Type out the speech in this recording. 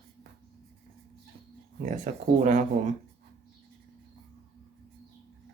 เดี๋ยวสักครู่นะครับผม